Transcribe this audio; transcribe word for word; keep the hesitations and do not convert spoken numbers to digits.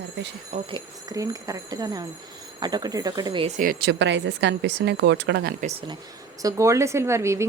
జరిపేసి okay, స్క్రీన్కి కరెక్ట్గానే ఉంది. అటొకటి ఇటొకటి వేసేయచ్చు. Prices కనిపిస్తున్నాయి, కోడ్స్ కూడా కనిపిస్తున్నాయి. So gold silver weaving.